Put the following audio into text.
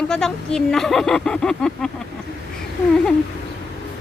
ก็ต้องกินนะ